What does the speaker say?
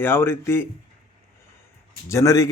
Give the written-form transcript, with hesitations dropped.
ಯಾವ ರೀತಿ ಜನರಿಗೆ.